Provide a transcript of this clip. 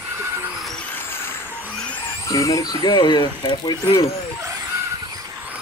2 minutes to go here, halfway through.